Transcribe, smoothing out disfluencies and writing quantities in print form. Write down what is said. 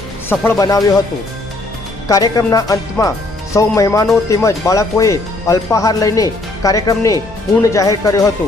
સફળ બનાવ્યો હતો. કાર્યક્રમના અંતમાં સૌ મહેમાનો તેમજ બાળકોએ અલ્પાહાર લઈને કાર્યક્રમને પૂર્ણ જાહેર કર્યો હતો.